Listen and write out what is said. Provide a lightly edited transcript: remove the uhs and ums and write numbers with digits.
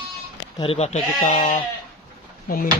Daripada kita meminum.